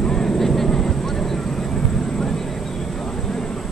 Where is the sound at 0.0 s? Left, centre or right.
Centre.